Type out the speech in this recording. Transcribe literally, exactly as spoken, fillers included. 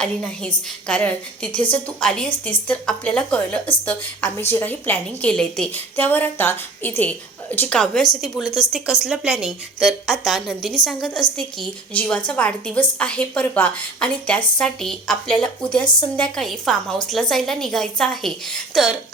आली नाहीस, कारण तिथे जर तू आली असतीस तर आपल्याला कळलं असतं आम्ही जे काही प्लॅनिंग केलं आहे ते. त्यावर आता इथे जी काव्य असते ती बोलत असते, कसलं प्लॅनिंग? तर आता नंदिनी सांगत असते की जीवाचा वाढदिवस आहे परवा आणि त्यासाठी आपल्याला उद्या संध्याकाळी फार्म हाऊसला जायला निघायचं आहे. तर.